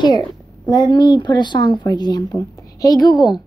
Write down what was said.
Here, let me put a song for example. Hey Google.